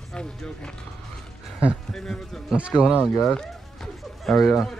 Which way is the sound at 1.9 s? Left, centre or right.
Centre.